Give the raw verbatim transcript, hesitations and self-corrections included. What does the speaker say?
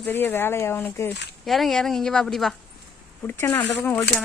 பெரிய வேலையா அவனுக்கு? இறங்கு இறங்கு, இங்கே வா, அப்படி வா. பிடிச்சேன்னா அந்த பக்கம் ஓட்டு.